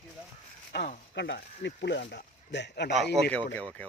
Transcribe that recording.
ആ കണ്ട നിപ്പിള് കണ്ട, ദേ കണ്ട ഈ nipple. Okay. Okay.